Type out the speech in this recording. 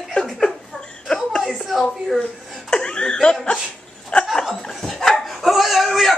I'm gonna kill myself here. Your damn trap. We are.